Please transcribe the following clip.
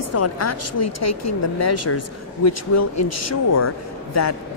On actually taking the measures which will ensure that